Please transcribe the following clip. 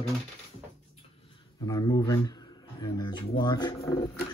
And I'm moving, and as you watch,